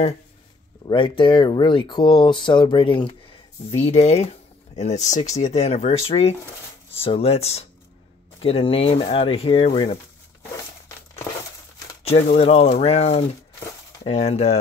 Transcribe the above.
Right there, really cool, celebrating VDay and its 60th anniversary. So let's get a name out of here. We're going to jiggle it all around and